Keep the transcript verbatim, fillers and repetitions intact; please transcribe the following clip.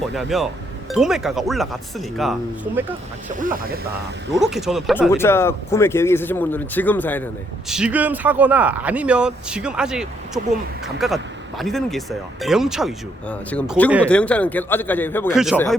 뭐냐면 도매가가 올라갔으니까 음. 소매가가 같이 올라가겠다. 요렇게 저는 판단을 중고차 구매 계획이 있으신 분들은 지금 사야 되네. 지금 사거나 아니면 지금 아직 조금 감가가 많이 되는 게 있어요. 대형차 위주. 아, 지금 지금도 고- 예. 대형차는 계속 아직까지 회복이 안 그렇죠. 됐어요.